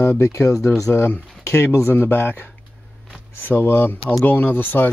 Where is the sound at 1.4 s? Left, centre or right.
Left.